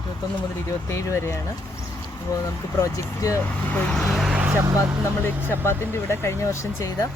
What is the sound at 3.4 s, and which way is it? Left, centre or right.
Speech, centre.